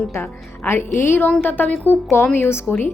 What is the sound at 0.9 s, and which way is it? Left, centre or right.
Speech, left.